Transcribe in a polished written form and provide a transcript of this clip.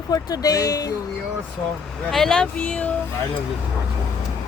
For today. Thank you, we also. Very I love you. I love you too much.